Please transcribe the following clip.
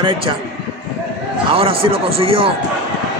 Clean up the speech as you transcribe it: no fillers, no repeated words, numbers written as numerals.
Derecha. Ahora sí lo consiguió.